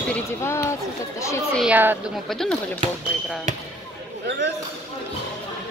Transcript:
Переодеваться, тащиться. Я думаю, пойду на волейбол поиграю.